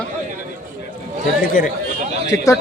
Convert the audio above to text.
ಚಿಟ್ಲಿಕೆರೆ. ಚಿಕ್ಕ.